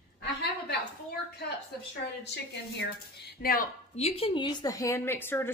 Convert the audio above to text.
I have about 4 cups of shredded chicken here. Now, you can use the hand mixer to